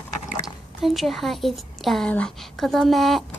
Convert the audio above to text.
跟住係唔係嗰個咩？